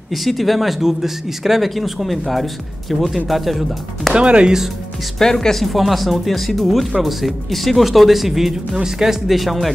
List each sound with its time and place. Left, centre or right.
0.1 s speech: centre
4.1 s speech: right
5.2 s speech: centre